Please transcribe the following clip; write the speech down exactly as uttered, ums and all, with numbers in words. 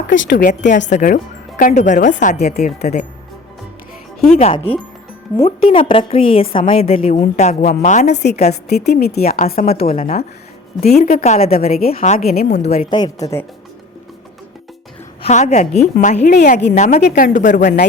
ಸಾಕಷ್ಟು ವ್ಯತ್ಯಾಸಗಳು ಕಂಡುಬರುವ ಸಾಧ್ಯತೆ ಇರ್ತದೆ. ಹೀಗಾಗಿ ಮುಟ್ಟಿನ ಪ್ರಕ್ರಿಯೆಯ ಸಮಯದಲ್ಲಿ ಉಂಟಾಗುವ ಮಾನಸಿಕ ಸ್ಥಿತಿಮಿತಿಯ ಅಸಮತೋಲನ ದೀರ್ಘಕಾಲದವರೆಗೆ ಹಾಗೇನೆ ಮುಂದುವರಿತಾ ಇರ್ತದೆ. ಹಾಗಾಗಿ ಮಹಿಳೆಯಾಗಿ ನಮಗೆ ಕಂಡುಬರುವ ನೈ.